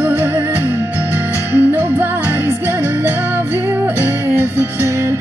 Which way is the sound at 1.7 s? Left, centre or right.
Right.